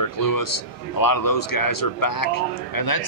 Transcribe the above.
Lewis, a lot of those guys are back, and